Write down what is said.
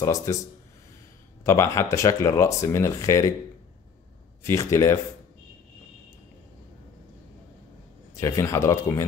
Cerastes. طبعا حتى شكل الرأس من الخارج في اختلاف، شايفين حضراتكم هنا.